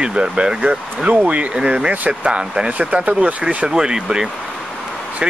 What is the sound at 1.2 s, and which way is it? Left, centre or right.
Speech, right.